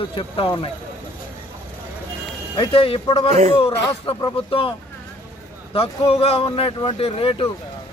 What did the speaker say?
చెప్తా ఉన్నాయి. అయితే ఇప్పటి వరకు రాష్ట్ర ప్రభుత్వం తక్కువగా ఉన్నటువంటి రేటు.